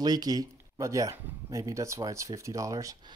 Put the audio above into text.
Leaky, but yeah, maybe that's why it's $50.